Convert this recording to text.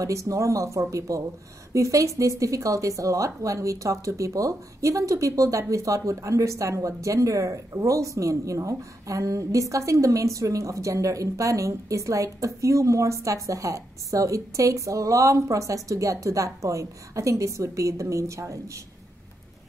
What is normal for people. We face these difficulties a lot when we talk to people, even to people that we thought would understand what gender roles mean, and discussing the mainstreaming of gender in planning is like a few more steps ahead. So it takes a long process to get to that point. I think this would be the main challenge.